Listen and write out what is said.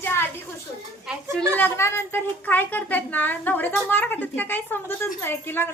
आधी खुश होती. ॲक्च्युली लग्नानंतर हे काय करतायत ना, नवऱ्याचा मार खातात का काही समजतच नाही की लग्न.